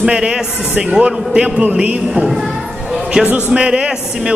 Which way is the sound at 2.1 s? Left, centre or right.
Centre.